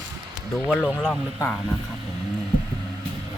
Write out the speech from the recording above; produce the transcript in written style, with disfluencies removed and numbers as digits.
ดูว่าลงร่องหรือเปล่านะครับผมนี่